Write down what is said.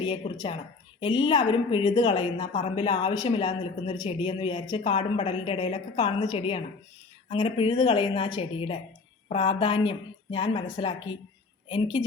ചെടിയെക്കുറിച്ചാണ്. എല്ലാവരും പിഴുത് കളയുന്ന, പറമ്പിൽ ആവശ്യമില്ലാതെ നിൽക്കുന്നൊരു ചെടിയെന്ന് വിചാരിച്ച് കാടും പടലിന്റെ ഇടയിലൊക്കെ കാണുന്ന ചെടിയാണ്. അങ്ങനെ പിഴുത് കളയുന്ന ആ ചെടിയുടെ പ്രാധാന്യം ഞാൻ മനസ്സിലാക്കി. എനിക്ക്.